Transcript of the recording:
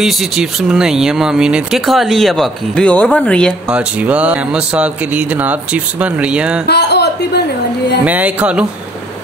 इसी चिप्स बनाई है मामी ने, के खा ली है, बाकी भी और बन रही है। आज ही वाह, अहमद साहब के लिए जनाब चिप्स बन रही है। हाँ, और भी बनने वाली है। मैं एक खा लूं?